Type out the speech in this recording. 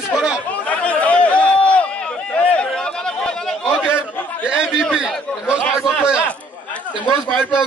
What up? Okay, the MVP, the most valuable player. The most valuable.